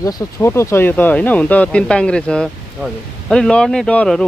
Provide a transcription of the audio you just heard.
जस्तो छोटो छ यो त होइन, हुन त तिन पाङ्ग्रे छ। हजुर। अलि लड्ने डरहरू।